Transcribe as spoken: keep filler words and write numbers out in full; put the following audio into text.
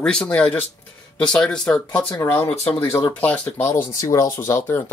Recently, I just decided to start putzing around with some of these other plastic models and see what else was out there, and